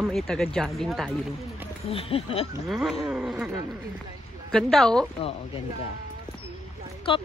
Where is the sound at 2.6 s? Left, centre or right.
Centre.